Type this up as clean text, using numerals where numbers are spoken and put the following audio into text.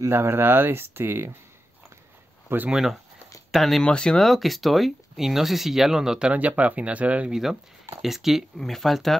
La verdad, pues bueno, tan emocionado que estoy, y no sé si ya lo notaron ya para finalizar el video, es que me falta